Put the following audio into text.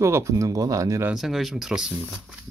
가 붙는 건 아니라는 생각이 좀 들었습니다.